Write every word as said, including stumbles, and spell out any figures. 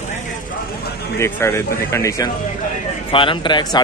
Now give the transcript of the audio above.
دیکھ سکدے تسیں condition. Farm track.